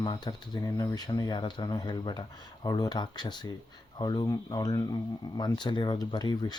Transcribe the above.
ಮಾತಾಡ್ತಿದ್ದೀನಿ ಅನ್ನೋ ವಿಷಯನೂ ಯಾರ ಹತ್ರನೂ ಹೇಳಬೇಡ. ಅವಳು ರಾಕ್ಷಸಿ, ಅವಳ ಮನಸ್ಸಲ್ಲಿರೋದು ಬರೀ ವಿಷ.